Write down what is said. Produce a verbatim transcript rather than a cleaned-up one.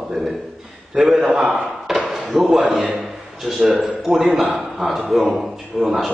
对位，对位的话，如果你就是固定的啊，就不用就不用拿手。